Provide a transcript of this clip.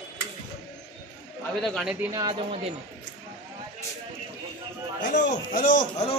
अभी तो घने दिन आ जाऊंगा दिन। Hello hello hello.